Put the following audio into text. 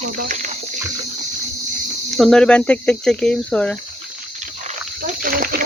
Onları ben tek tek çekeyim sonra.